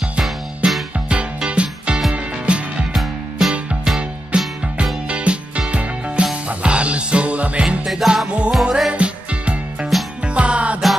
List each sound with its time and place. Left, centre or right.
0.6 s music: right
2.9 s music: centre
4.3 s music: right
7.8 s music: centre
8.9 s music: right